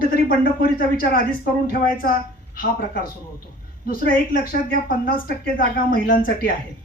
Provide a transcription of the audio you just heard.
कुठेतरी बंडखोरीचा विचार आधीच करून ठेवायचा, हा प्रकार सुरू होतो. दुसरं एक लक्षात घ्या, 50% जागा महिलांसाठी आहेत.